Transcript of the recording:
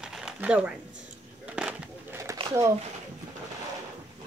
The rent. So.